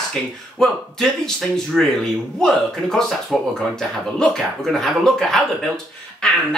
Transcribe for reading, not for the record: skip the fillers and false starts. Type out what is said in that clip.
Asking, well, do these things really work? And of course, that's what we're going to have a look at. We're going to have a look at how they're built and